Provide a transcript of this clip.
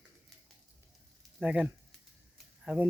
দেখেন আগুন।